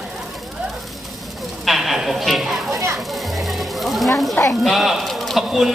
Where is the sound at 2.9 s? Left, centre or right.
Centre.